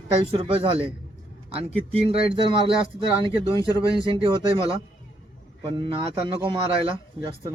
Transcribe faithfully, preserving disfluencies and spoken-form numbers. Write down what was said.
अठ्ठावीसशे रुपये झाले. आणखी तीन राईड जर मारले असते तर आणखी दोनशे रुपये इन्सेंटिव्ह होत आहे मला, पण आता नको मारायला जास्त.